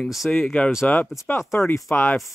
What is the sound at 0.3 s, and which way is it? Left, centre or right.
Speech, centre.